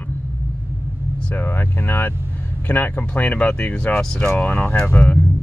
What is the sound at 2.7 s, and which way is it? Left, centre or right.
Speech, left.